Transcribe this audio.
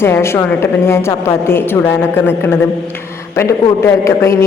ശേഷമാണ് കേട്ടോ പിന്നെ ഞാൻ ചപ്പാത്തി ചൂടാനൊക്കെ നിൽക്കുന്നത്. അപ്പം എന്റെ കൂട്ടുകാർക്കൊക്കെ ഈ